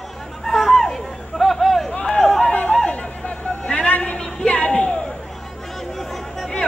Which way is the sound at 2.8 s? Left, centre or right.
Left.